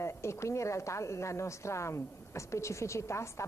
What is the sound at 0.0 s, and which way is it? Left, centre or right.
Speech, left.